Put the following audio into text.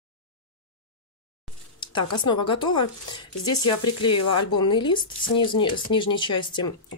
Так, основа готова. Здесь я приклеила альбомный лист с нижней части.